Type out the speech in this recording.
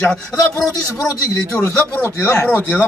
D abrudi, brudi i yella touriste, d abrudi, d abrudi, d